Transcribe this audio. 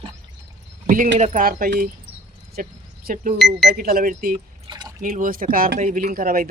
Building మీద కారుతాయి. చెట్లు బకెట్లలో పెడితే నీళ్ళు పోస్తే కారుతాయి, బిల్డింగ్ ఖరాబ్ అవుతుంది.